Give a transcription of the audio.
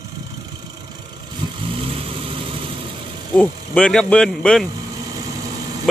อู้ เบิร์นครับ เบิร์น เบิร์น